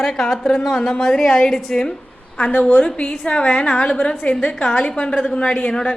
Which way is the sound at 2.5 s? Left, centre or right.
Left.